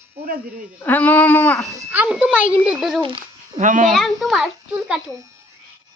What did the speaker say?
পুরো জিরো হয়ে যাবে। হ্যাঁ মামা, মামা। আমি তোমার কিন্তু ধরুম। হ্যাঁ মামা। আমি তোমার চুল কাটুম।